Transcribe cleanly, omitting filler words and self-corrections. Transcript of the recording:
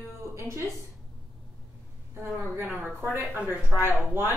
Inches. And then we're going to record it under trial 1.